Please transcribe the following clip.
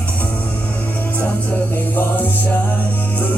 ถ้าเธอไม่บอกฉัน